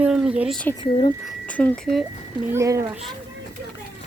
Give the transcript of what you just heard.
Geri çekiyorum çünkü birileri var.